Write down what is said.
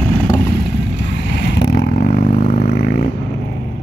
(no speech)